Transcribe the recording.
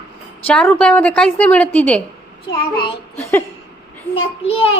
4 रुपयामध्ये काहीच नाही मिळत तिथे. चार आहे ते. नकली आहे.